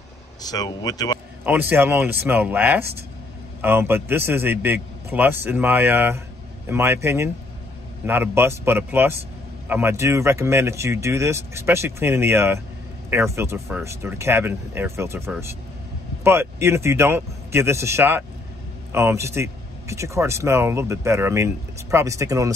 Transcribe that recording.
So what do I want to see how long the smell lasts. But this is a big plus in my opinion. Not a bust, but a plus. I do recommend that you do this, especially cleaning the air filter first, or the cabin air filter first. But even if you don't, give this a shot, just to get your car to smell a little bit better. I mean, it's probably sticking on the